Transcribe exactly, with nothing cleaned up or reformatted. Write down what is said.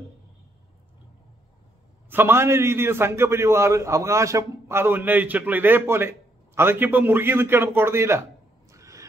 സമാന രീതിയിൽ സംഘപരിവാർ അവകാശം അത് ഉന്നയിച്ചിട്ടുള്ള ഇതേപോലെ അതൊക്കെ ഇപ്പം മുറുകി നിൽക്കുകയാണ് കോടതിയിലാണ്.